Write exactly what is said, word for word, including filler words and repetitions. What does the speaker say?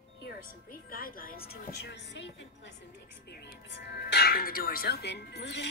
Here are some brief guidelines to ensure a safe and pleasant experience. When the doors open, move in.